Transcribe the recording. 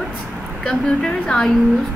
Computers are used.